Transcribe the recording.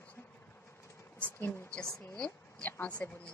इसके नीचे से यहाँ से बुनेंगे।